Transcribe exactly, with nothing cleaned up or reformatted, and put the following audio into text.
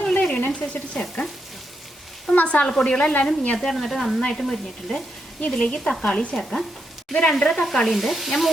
നിങ്ങളുടെ എരിവിനനുസരിച്ചിട്ട് ചേർക്കാം. അപ്പോൾ മസാലപ്പൊടികളെല്ലാവരും ഇതിനകത്ത് കിടന്നിട്ട് നന്നായിട്ട് മുരിഞ്ഞിട്ടുണ്ട്. ഇനി ഇതിലേക്ക് തക്കാളി ചേർക്കാം. ഇത് രണ്ടര തക്കാളി ഉണ്ട്. ഞാൻ.